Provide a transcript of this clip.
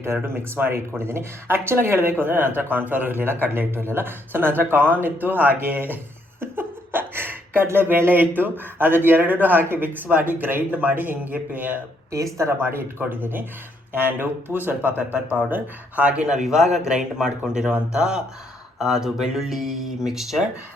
ಎರಡು ಮಿಕ್ಸ್ ಮಾಡಿ ಇಟ್ಕೊಂಡಿದ್ದೀನಿ. ಆ್ಯಕ್ಚುಲಾಗಿ ಹೇಳಬೇಕು ಅಂದರೆ ನನ್ನ ಹತ್ರ ಕಾರ್ನ್ಫ್ಲವರ್ ಇರಲಿಲ್ಲ, ಕಡಲೆ ಹಿಟ್ಟು ಇರಲಿಲ್ಲ. ಸೊ ನನ್ನ ಹತ್ರ ಕಾರ್ನ್ ಇತ್ತು, ಹಾಗೆ ಕಡಲೆ ಬೇಳೆ ಇತ್ತು. ಅದನ್ನು ಎರಡನ್ನೂ ಹಾಕಿ ಮಿಕ್ಸ್ ಮಾಡಿ, ಗ್ರೈಂಡ್ ಮಾಡಿ, ಹೀಗೆ ಪೇಸ್ಟ್ ಥರ ಮಾಡಿ ಇಟ್ಕೊಂಡಿದ್ದೀನಿ. ಆ್ಯಂಡ್ ಉಪ್ಪು, ಸ್ವಲ್ಪ ಪೆಪ್ಪರ್ ಪೌಡರ್, ಹಾಗೆ ನಾವು ಇವಾಗ ಗ್ರೈಂಡ್ ಮಾಡ್ಕೊಂಡಿರೋವಂಥ ಅದು ಬೆಳ್ಳುಳ್ಳಿ ಮಿಕ್ಸ್ಚರ್.